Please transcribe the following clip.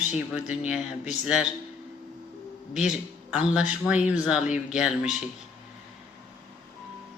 Bu dünyaya bizler bir anlaşma imzalayıp gelmişik.